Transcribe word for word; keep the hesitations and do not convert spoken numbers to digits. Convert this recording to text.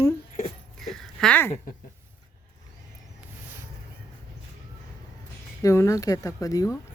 હા, એવું ના કહેતા કદી હો.